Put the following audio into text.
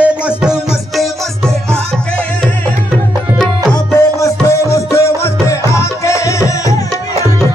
मस्त मस्त मस्त आके, बाबे मस्त मस्त मस्त आके।